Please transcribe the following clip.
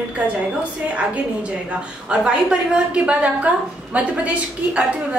का जाएगा, उससे आगे नहीं जाएगा। और वायु परिवहन के बाद आपका मध्य प्रदेश की अर्थव्यवस्था।